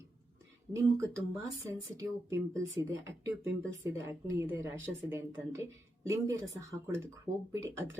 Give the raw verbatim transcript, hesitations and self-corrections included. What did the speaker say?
ನಿಮ್ಗೆ ತುಂಬ sensitive pimples ಇದೆ, ಆ್ಯಕ್ಟಿವ್ ಪಿಂಪಲ್ಸ್ ಇದೆ, ಆ್ಯಕ್ನೆ ಇದೆ, ರ್ಯಾಷಸ್ ಇದೆ ಅಂತಂದರೆ ಲಿಂಬೆ ರಸ ಹಾಕೊಳ್ಳೋದಕ್ಕೆ ಹೋಗಬೇಡಿ. ಅದರ.